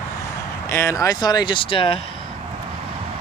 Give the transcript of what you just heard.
And I thought I just